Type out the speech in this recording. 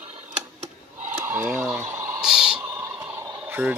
Yeah, it's pretty.